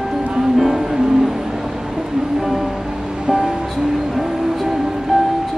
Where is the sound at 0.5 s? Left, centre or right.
Centre.